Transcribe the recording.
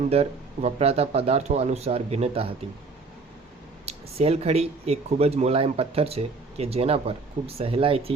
અંદર વપરાતા પદાર્થો અનુસાર ભિન્નતા હતી. સેલખડી એક ખૂબ જ મુલાયમ પથ્થર છે કે જેના પર ખૂબ સહેલાઈથી.